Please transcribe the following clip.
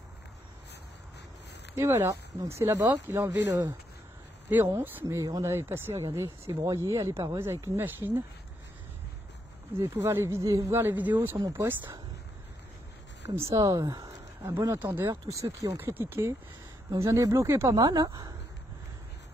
Et voilà, donc c'est là-bas qu'il a enlevé les ronces, mais on avait passé, regardez, c'est broyé à l'épareuse avec une machine. Vous allez pouvoir voir les vidéos sur mon poste. Comme ça, un bon entendeur, tous ceux qui ont critiqué. Donc j'en ai bloqué pas mal, hein.